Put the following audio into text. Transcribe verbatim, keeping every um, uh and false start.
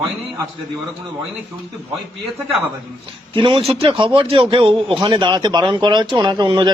ভয় নেই, আশ্রয় দেওয়ারও কোনো ভয় নেই। কেউ যদি ভয় পেয়ে থাকে আলাদা জিনিস। তৃণমূল সূত্রে খবর যে ওকে ও- ওখানে দাঁড়াতে বারণ করা হচ্ছে, ওনাকে অন্য জায়গায়।